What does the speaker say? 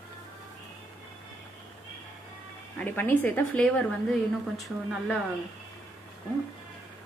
அப்படி பண்ணி சேர்த்தா ஃப்ளேவர் வந்து இன்னும் கொஞ்சம் நல்லா இருக்கும்.